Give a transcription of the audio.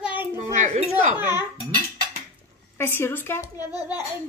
Må have ønsker om det. Hvad siger du, skat? Jeg ved, hvad en